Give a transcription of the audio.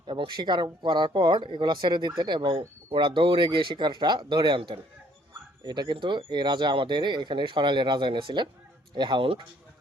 এবং শিকার করার পর এগুলা ছেড়ে দিতেন এবং ওরা দৌড়ে গিয়ে শিকারটা ধরে আনতেন। এটা কিন্তু এই রাজা আমাদের এখানে সরাইলের রাজা এনেছিলেন এই হাউন্ড।